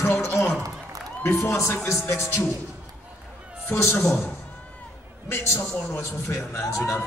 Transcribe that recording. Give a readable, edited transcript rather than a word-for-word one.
Crowd on. Before I sing this next tune, first of all, make some more noise for Fair Lines with that.